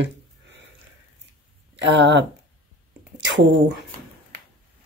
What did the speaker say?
To.